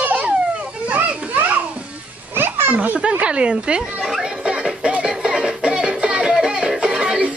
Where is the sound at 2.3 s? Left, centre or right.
Right.